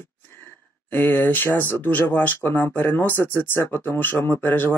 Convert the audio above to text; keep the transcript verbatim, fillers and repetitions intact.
Зараз дуже важко нам переносити це, тому що ми переживаємо.